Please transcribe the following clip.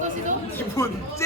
기본.